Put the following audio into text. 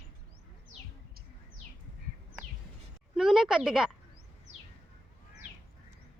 నూనె కొద్దిగా.